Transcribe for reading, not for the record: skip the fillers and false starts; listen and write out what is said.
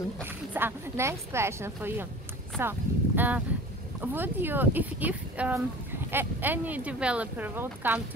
So next question for you. So, would you, if any developer would come to